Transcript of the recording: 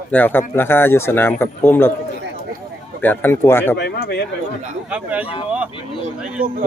แล้วครับราคาอยู่สนามครับคุ้มละ8,000กว่าครับ ไปมาไปเฮ็ดไปมาครับไปอยู่